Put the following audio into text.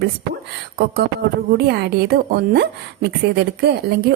Spoon cocoa powder കൂടി add ചെയ്ത് ഒന്ന് മിക്സ് ചെയ്തെടുക്കുക. അല്ലെങ്കിൽ